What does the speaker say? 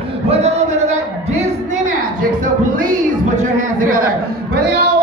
With a little bit of that Disney magic, so please put your hands together for the